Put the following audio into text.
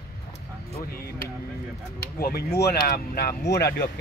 Thôi thì mình của mình mua là mua là được.